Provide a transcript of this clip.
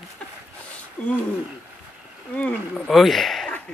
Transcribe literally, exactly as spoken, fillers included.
Ooh. Ooh. Oh yeah.